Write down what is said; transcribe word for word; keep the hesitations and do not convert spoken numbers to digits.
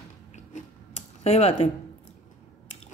सही बात है।